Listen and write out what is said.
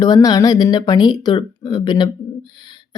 കൊണ്ടുവന്നാണ് ഇതിന്റെ പണി പിന്നെ.